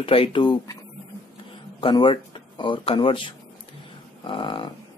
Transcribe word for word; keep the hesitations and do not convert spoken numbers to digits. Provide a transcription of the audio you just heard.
Try to convert or converge uh,